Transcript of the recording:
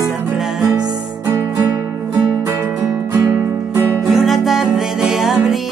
San Blas. Y una tarde de abril.